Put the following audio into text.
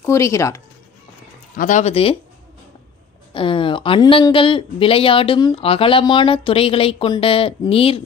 கூறுகிறார். அதாவது அன்னங்கள் விளையாடும் அகலமான துறைகளை கொண்ட நீர்.